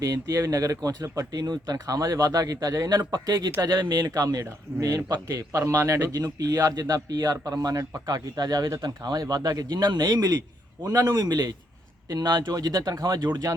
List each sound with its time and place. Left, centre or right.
0.0 s speech: right
2.9 s speech: right
4.1 s speech: right